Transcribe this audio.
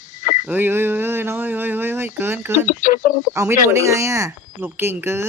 เอ้ยเอ้ยเอ้ยเอ้ยน้อยเอ้ยเอ้ยเอ้ยเกินเกิน เอาไม่โดนได้ไงอ่ะ หลบเก่งเกิน